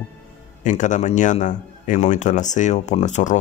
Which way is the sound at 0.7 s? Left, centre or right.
Left.